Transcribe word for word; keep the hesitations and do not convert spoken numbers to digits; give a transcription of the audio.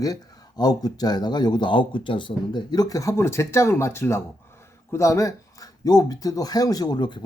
아홉 구자에다가 여기도 아홉 구자를 썼는데 이렇게 화분을 제 짝을 맞추려고. 그 다음에 요 밑에도 하형식으로 이렇게.